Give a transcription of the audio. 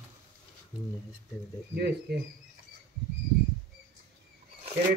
इस पे भी देख। ये इसके।